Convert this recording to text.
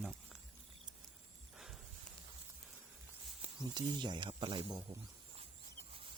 น้อง มีที่ใหญ่ครับปลาไหลบ่อผม